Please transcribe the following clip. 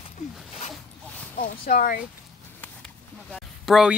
Oh, sorry. My bad. Bro,